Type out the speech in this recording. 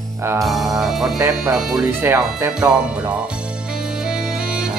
Con tép polycell, tép đom của nó.